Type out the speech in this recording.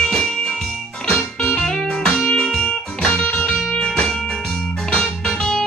(no speech)